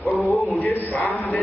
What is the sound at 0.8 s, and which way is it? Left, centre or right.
Speech, left.